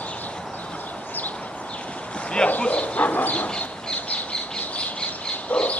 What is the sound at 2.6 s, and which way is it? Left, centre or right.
Bow-wow, left.